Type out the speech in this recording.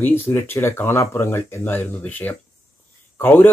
സ്ത്രീ സുരക്ഷയുടെ കാണാപ്പുറങ്ങൾ എന്നായിരുന്നു വിഷയം.